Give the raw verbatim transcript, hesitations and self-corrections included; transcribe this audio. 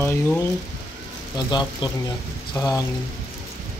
Yung adapter niya sa hangin.